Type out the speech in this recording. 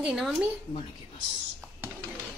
गई ना मम्मी? बन गई बस।